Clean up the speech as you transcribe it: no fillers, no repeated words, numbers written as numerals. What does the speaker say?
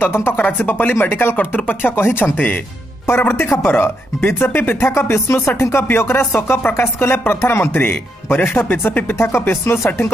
ତଦନ୍ତ କରାଯିବ ବୋଲି ମେଡିକାଲ କର୍ତ୍ତୃପକ୍ଷ କହିଛନ୍ତି। ପରବର୍ତ୍ତୀ ଖବର, ବିଜେପି ବିଧାୟକ ବିଷ୍ଣୁ ସେଠୀଙ୍କ ବିୟୋଗରେ ଶୋକ ପ୍ରକାଶ କଲେ ପ୍ରଧାନମନ୍ତ୍ରୀ। ବରିଷ୍ଠ ବିଜେପି ବିଧାୟକ ବିଷ୍ଣୁ ସେଠୀଙ୍କ।